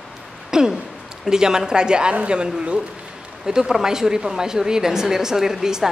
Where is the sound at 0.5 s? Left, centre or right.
Centre.